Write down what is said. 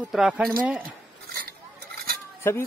उत्तराखंड में सभी।